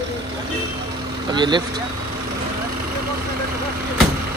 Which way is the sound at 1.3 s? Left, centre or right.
Centre.